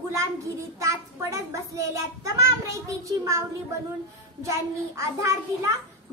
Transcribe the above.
गुलामगिरीत पडत बसलेल्या तमाम रयतेची माऊली बनून ज्यांनी आधार दिला.